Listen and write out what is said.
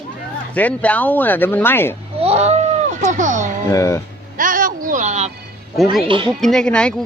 เซนไปเอาน่ะเดี๋ยวมันไหม้ โอ้ เออ แล้วครูเหรอครับ กูกินได้แค่ไหนกู